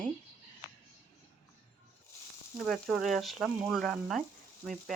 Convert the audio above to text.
এবার চলে আসলাম মূল রান্নায়। আমি।